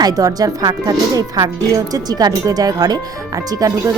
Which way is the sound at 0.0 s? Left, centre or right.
Right.